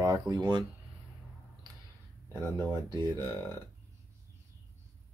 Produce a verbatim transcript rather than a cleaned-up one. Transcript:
Broccoli one. And I know I did uh,